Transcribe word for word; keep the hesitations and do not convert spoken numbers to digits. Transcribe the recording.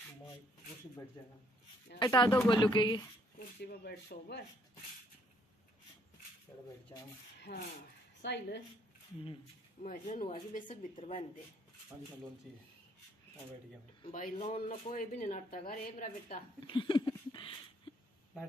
कुर्सी बैठ जाना। हटा दो गोलू के ये। कुर्सी पर बैठ सो बस। चलो बैठ जाओ। हाँ साहिल मैं इसने नुआ की बेशक भीतर बांध दे। हाँ लोन चाहिए, वहाँ बैठ गया। भाई लोन न कोई भी नहीं नाटता घर मेरा बेटा।